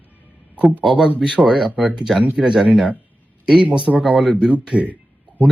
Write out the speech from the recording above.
খুব অবাক বিষয়, আপনারা কি জানেন কিনা জানি না, এই মোস্তফা কামালের বিরুদ্ধে।